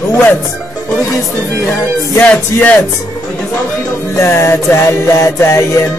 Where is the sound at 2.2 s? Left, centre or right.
Left.